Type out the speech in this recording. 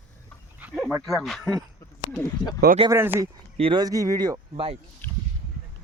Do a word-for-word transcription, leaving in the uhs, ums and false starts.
మట్లా. Okay friends, ఈ రోజుకి ఈ వీడియో బాయ్.